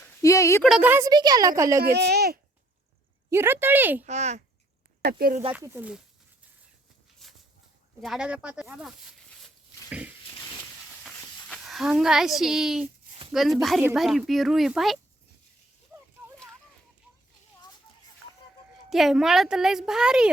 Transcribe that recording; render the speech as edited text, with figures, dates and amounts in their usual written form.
ये इकडं घास बी केला का लगेच? ही रताळे. हा, पेरू दाखवतो मी झाडाला पाहतो. हंगाशी गंज भारी भारी पेरू आहे पाय. ते मळा तर लयच भारी.